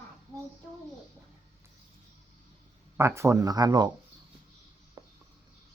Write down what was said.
ในตู้เย็น ปัดฝุ่นเหรอคะลูก?